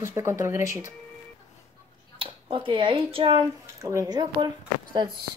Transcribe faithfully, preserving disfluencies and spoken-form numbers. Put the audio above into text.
Pus pe contul greșit. Ok, aici avem jocul. Stați.